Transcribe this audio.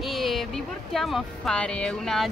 E vi portiamo a fare una